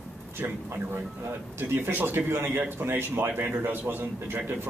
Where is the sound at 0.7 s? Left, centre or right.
Right.